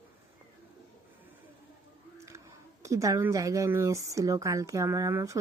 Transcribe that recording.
কি দারুণ জায়গায় নিয়ে এসেছিলো কালকে। আমার।